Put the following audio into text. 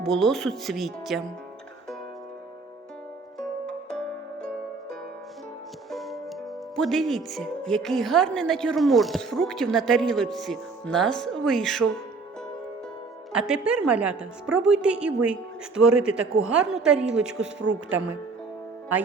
Було суцвіття. Подивіться, який гарний натюрморт з фруктів на тарілочці в нас вийшов. А тепер, малята, спробуйте і ви створити таку гарну тарілочку з фруктами. А